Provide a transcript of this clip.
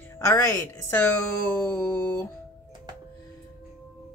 All right, so.